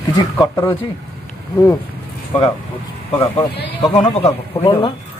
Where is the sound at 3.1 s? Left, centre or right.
Centre.